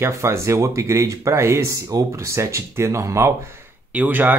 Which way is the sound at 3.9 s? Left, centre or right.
Right.